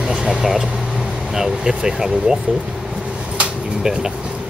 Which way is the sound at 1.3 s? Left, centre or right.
Centre.